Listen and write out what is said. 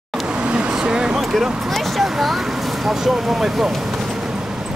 Sure. Come on, kiddo. Can I show them? I'll show them on my phone.